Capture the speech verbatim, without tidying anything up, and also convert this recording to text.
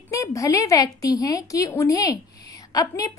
इतने भले व्यक्ति हैं कि उन्हें अपने।